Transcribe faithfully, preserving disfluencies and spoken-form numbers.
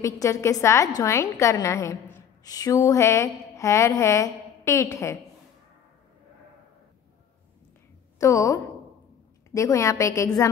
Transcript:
Picture के साथ join करना है। शू है, हेयर है, टीथ है। तो देखो यहाँ पे एक एग्जाम्पल।